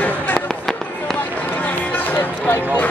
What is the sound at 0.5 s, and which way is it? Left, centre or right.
Fireworks, centre.